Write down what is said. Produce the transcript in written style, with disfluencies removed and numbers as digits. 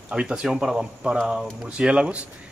Habitación para murciélagos.